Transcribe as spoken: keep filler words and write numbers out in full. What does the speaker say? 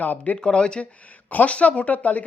Update করা হয়েছে। খসড়া ভোটার তালিকা।